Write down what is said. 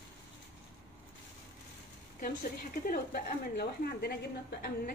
كام شريحة كده. لو اتبقى من، لو إحنا عندنا جبنه اتبقى مننا.